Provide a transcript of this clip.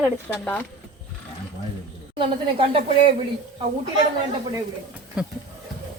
കടിച്ചിട്ടുണ്ടോ? എണ്ണത്തിനെ കണ്ടപ്പോഴേ വിളി. ആ ഊട്ടിയിലിടന്ന് കണ്ടപ്പോഴേ വിളി.